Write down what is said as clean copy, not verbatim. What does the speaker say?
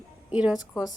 ఈరోజు కోసం.